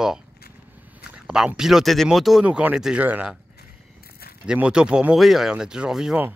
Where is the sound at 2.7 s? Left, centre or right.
Centre.